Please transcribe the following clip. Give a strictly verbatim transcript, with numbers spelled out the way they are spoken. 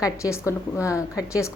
Cut చేసుకుని cut చేసుకుని.